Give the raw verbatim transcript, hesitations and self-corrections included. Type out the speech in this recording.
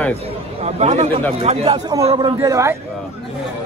Waaw, baax na. Indi ndam li. Xam nga si Omar borom Guédiawaye. Waaw.